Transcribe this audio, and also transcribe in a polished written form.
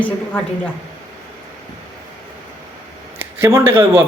শুধু কাটি না। কেমন টেকা অইবো?